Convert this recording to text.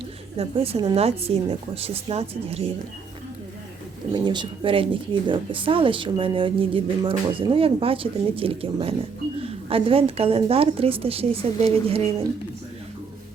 Написано на ціннику 16 гривень. Мені вже в попередніх відео писали, що в мене одні Діди Морози. Ну, як бачите, не тільки в мене. Адвент-календар 369 гривень.